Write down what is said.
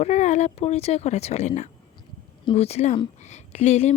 আর আলাপ পরিচয় করা চলে না। বুঝলাম লেলে।